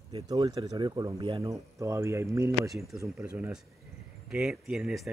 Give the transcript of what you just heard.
De todo el territorio colombiano todavía hay 1.901 personas que tienen esta